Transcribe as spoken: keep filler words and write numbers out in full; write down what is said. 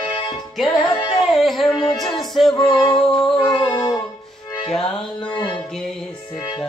कहते हैं मुझसे वो, क्या लोगे इसका।